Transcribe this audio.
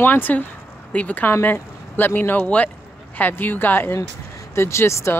Want to leave a comment. Let me know what have you gotten the gist of.